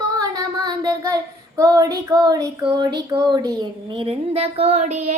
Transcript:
போன மாந்தர்கள் கோடி கோடி கோடி கோடி எண்ணிருந்த கோடியே.